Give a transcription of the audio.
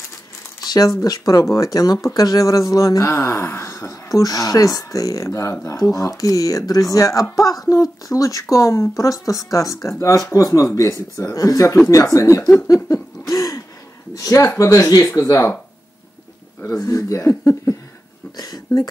Сейчас будешь пробовать. А ну покажи в разломе. Пушистые, пухкие, друзья. А пахнут лучком просто сказка. Аж космос бесится. Хотя тут мяса нет. Сейчас, подожди, сказал. Разгильдяй.